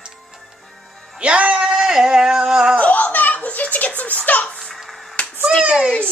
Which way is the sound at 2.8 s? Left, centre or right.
Left.